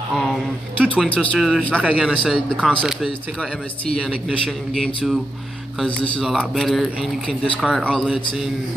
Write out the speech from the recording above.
Two Twin Twisters. Like again I said, the concept is take out MST and Ignition in game 2, because this is a lot better, and you can discard outlets and